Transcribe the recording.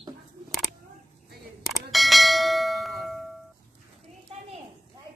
Ay, sulod na. Kita ni.